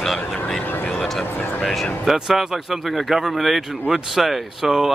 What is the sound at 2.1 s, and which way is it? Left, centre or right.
Speech, centre.